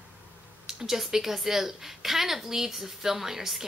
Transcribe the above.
Just because it kind of leaves a film on your skin.